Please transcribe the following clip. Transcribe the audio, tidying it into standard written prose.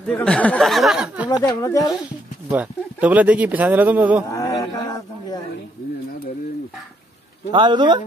बा तबला देखी पिछाने तुम तो। हाँ तुम।